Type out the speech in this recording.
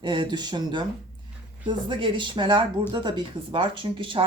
düşündüm. Hızlı gelişmeler, burada da bir hız var. Çünkü